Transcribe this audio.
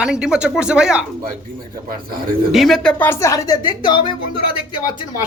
Running ডিম বাচ্চা করছে ভাইয়া? ভাই, ডিম একটা পারছে হারিয়ে। ডিম একটা পারছে হাড়িতে, দেখতে হবে বন্ধুরা, দেখতে পাচ্ছেন।